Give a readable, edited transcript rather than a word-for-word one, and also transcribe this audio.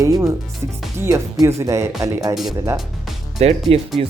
Game 60 FPS ആയിരിക്കത്തില്ല, 30 FPS.